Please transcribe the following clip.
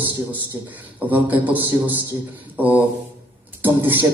Poctivosti, o velké poctivosti, o tom duše.